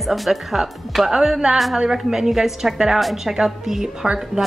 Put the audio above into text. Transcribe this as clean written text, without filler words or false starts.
Of the cup. But other than that, I highly recommend you guys check that out and check out the park that